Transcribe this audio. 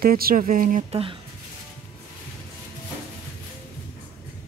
Bottega Veneta.